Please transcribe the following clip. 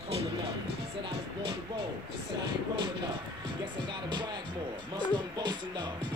Cold enough. Said I was born to roll. Said I ain't rolling up. Guess I gotta brag more. Must don't boast enough.